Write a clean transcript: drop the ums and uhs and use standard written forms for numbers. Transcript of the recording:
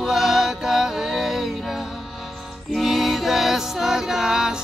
Carreira e desta graça.